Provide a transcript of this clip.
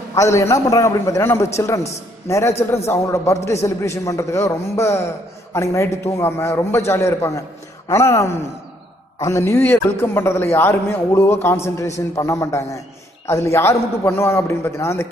அதில் என்ன பண்ணுறாங்க அப்படின்னு பார்த்தீங்கன்னா, நம்ம சில்ட்ரன்ஸ், நிறையா சில்ட்ரன்ஸ் அவங்களோட பர்த்டே செலிப்ரேஷன் பண்ணுறதுக்காக ரொம்ப அன்றைக்கி நைட்டு தூங்காமல் ரொம்ப ஜாலியாக இருப்பாங்க. ஆனால் அந்த new year welcome பண்ணுறதுல யாருமே அவ்வளோவா கான்சன்ட்ரேஷன் பண்ண மாட்டாங்க. அதில் யார் மட்டும் பண்ணுவாங்க அப்படின்னு பார்த்தீங்கன்னா, அந்த